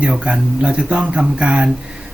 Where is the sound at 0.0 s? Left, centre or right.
Right.